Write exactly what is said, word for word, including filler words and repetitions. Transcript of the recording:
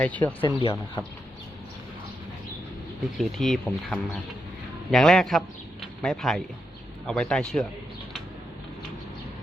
ช้เชือกเส้นเดียวนะครับ นี่คือที่ผมทำมา อย่างแรกครับ ไม้ไผ่เอาไว้ใต้เชือก